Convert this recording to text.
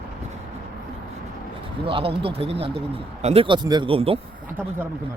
이거 아빠 운동 되겠니 안 되겠니? 안 될 것 같은데 그거 운동? 안 타본 사람은 그 말.